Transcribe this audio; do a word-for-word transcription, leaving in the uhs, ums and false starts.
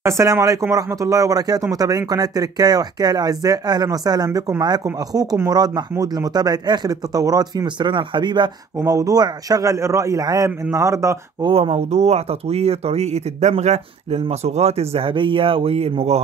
السلام عليكم ورحمة الله وبركاته، متابعين قناة تركاية وحكاية الأعزاء، أهلا وسهلا بكم. معاكم أخوكم مراد محمود لمتابعة آخر التطورات في مصرنا الحبيبة، وموضوع شغل الرأي العام النهاردة وهو موضوع تطوير طريقة الدمغة للمصوغات الذهبية والمجوهرات.